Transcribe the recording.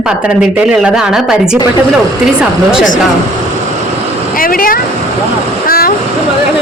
പത്തനംതിട്ടയിലുള്ളതാണ്. പരിചയപ്പെട്ടതിൽ ഒത്തിരി സന്തോഷം കേട്ടോ. എവിടെയാ? ആ.